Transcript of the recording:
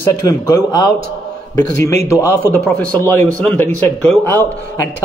Said to him, go out, because he made dua for the Prophet ﷺ. Then he said, go out and tell